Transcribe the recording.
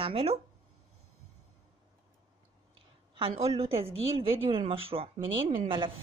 نعمله. هنقول له تسجيل فيديو للمشروع منين؟ من ملف.